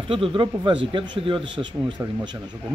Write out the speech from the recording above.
Αυτόν τον τρόπο βάζει και τους ιδιώτες, ας πούμε, στα δημόσια νοσοκομεία.